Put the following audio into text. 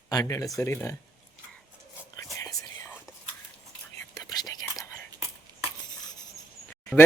ಅಣ್ಣ ಸರಿನಾ? ಅಣ್ಣ ಸರಿ. ಎಂತ ಪ್ರಶ್ನೆ ಕೇಳ್ತಾ?